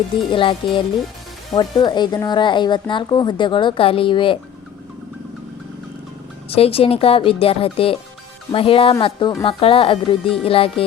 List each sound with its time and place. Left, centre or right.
0.3 s speech: centre
6.5 s speech: centre